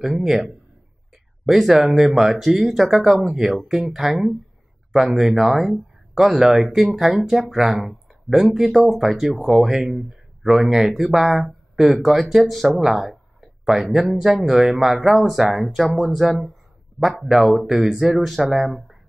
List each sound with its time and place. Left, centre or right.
0.0 s speech: centre
1.4 s speech: centre
12.8 s a sound: centre
13.9 s speech: centre